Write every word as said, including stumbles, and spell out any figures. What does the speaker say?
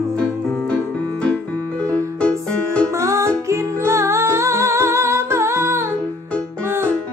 Semakin lama.